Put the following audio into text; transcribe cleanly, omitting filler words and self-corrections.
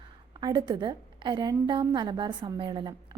അടുത്തത് രണ്ടാം മലബാർ സമ്മേളനം.